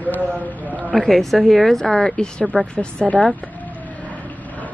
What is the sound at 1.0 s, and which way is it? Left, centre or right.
A woman's voice, centre.